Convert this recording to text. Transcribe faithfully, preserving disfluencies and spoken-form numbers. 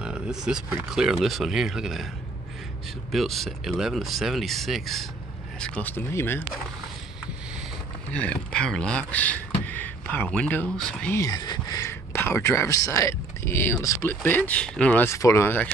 Uh, this, this is pretty clear on this one here. Look at that. She's built eleven to seventy-six. That's close to me, man. Look at that. Power locks, power windows, man. Power driver's side. Dang, on the split bench. No, no, that's four. No, actually.